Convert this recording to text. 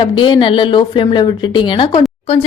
அப்படியே நல்லா லோ ஃப்ளேமில் விட்டுட்டீங்கன்னா கொஞ்ச